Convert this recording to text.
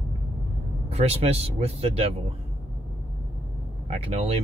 Christmas with the Devil. I can only